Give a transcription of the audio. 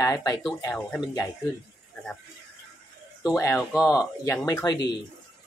ายไปตู้ L ให้มันใหญ่ขึ้นนะครับ ตู้ L ก็ยังไม่ค่อยดี